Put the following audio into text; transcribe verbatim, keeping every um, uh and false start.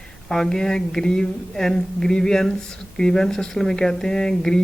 आगे है grieve and grievance. Grievance असल में कहते हैं। ग्री।